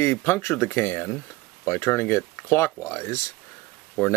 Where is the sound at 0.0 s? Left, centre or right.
Left.